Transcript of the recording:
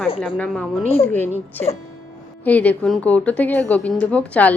হাঁটলাম না, মামুনিই ধুয়ে নিচ্ছে। এই দেখুন কৌটো থেকে গোবিন্দভোগ চাল।